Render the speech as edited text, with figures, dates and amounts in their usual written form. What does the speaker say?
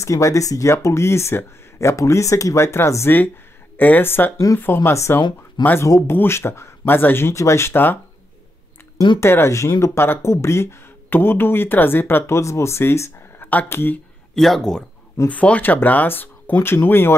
Quem vai decidir é a polícia. É a polícia que vai trazer essa informação mais robusta, mas a gente vai estar interagindo para cobrir tudo e trazer para todos vocês aqui e agora. Um forte abraço, continuem.